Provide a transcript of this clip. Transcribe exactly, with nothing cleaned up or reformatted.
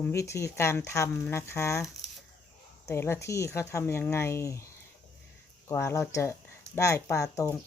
วิธีการทำนะคะ แต่ละที่เขาทำยังไง กว่าเราจะได้ปลาตอง